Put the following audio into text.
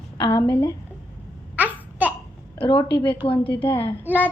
ಆಮೇಲೆ? ಅಷ್ಟೇ. ರೋಟಿ ಬೇಕು ಅಂತಿದ್ದೆ.